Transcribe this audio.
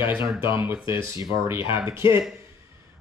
Guys aren't dumb with this. You've already have the kit.